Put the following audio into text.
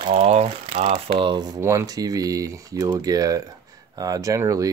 All off of one TV, you'll get generally